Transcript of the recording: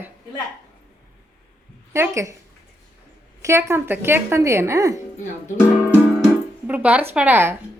ಇಲ್ಲ. ಯಾಕೆ ಕೇಕ್ ಅಂತ ಕೇಕ್ ತಂದಿಯೇನ? ಬಿಡು, ಬಾರಿಸ್ಬೇಡ.